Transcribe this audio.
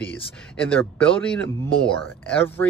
And they're building more every